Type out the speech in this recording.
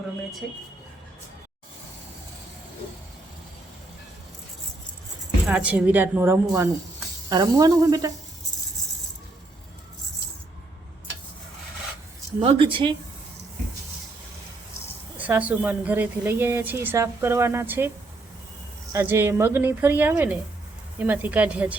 રમે છે. આ છે વિરાટનું રમવાનું. આ રમવાનું હોય બેટા? મગ છે, સાસુમાન ઘરેથી લઈ આવ્યા છીએ, સાફ કરવાના છે. આજે મગની ફરી આવે ને એમાંથી કાઢ્યા છે.